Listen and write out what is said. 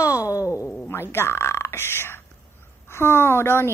Oh my gosh. Oh,